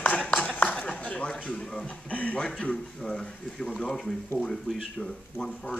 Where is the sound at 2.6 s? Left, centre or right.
Centre.